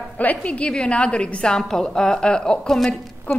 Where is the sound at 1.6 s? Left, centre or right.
Centre.